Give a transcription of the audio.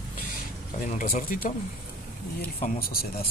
Acá viene un resortito y el famoso sedazo.